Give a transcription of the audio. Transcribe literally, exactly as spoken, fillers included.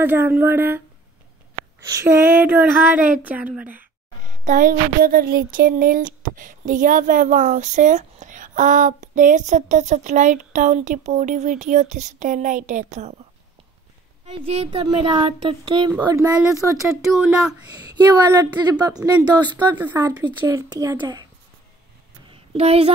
जानवर है, शेर और हर एक जानवर है। गाइस वीडियो तो नीचे लिंक दिया हुआ है, वहाँ से आप देख सकते हैं सैटेलाइट टाउन की पूरी वीडियो जिसने नहीं देखा हुआ। ये था मेरा ट्रिप और मैंने सोचा क्यों ना ये वाला ट्रिप अपने दोस्तों के साथ भी शेयर किया जाए। गाइस।